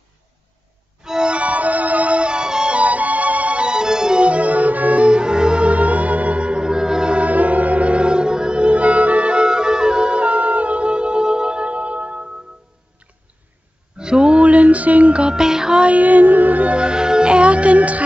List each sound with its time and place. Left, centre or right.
1.0 s violin: centre
1.3 s music: right
2.8 s music: right; by 4.2 s centre
4.2 s music: right; by 7.2 s centre
7.2 s music: right
13.9 s a sound: right
15.2 s music: centre
15.8 s music: right
16.7 s music: right